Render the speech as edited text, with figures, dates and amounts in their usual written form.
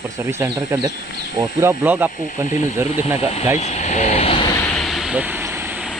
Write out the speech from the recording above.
पर service centre के अंदर, और पूरा ब्लॉग आपको कंटिन्यू ज़रूर देखना गाइस। और बस।